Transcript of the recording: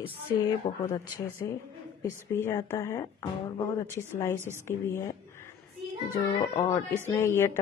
इससे बहुत अच्छे से पिस भी जाता है और बहुत अच्छी स्लाइस इसकी भी है जो। और इसमें ये।